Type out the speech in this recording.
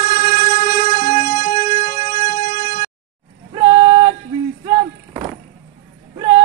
Berat, Wisram.